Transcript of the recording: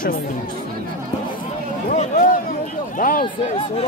Да, сора.